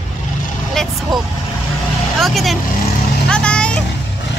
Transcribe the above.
Let's hope. Okay then, bye bye.